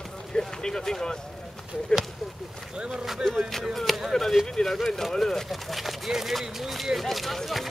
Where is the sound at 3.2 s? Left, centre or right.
Centre.